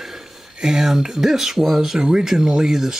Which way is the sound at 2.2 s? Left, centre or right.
Centre.